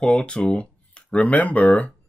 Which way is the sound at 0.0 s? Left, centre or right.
Centre.